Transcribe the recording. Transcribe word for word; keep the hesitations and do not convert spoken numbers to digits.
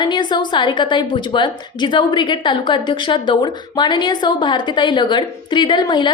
माननीय सौ सारिकाताई भुजबळ, जिजाऊ ब्रिगेड तालुका अध्यक्ष दौंड, माननीय सौ भारतीताई लगड, त्रिदल महिला.